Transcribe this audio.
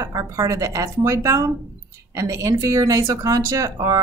are part of the ethmoid bone, and the inferior nasal concha